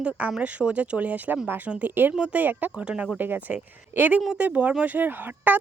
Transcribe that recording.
আমরা সোজা চলে আসলাম বাসন্তী। এর মধ্যেই একটা ঘটনা ঘটে গেছে। এদিক মধ্যে বরমশাইয়ের হঠাৎ।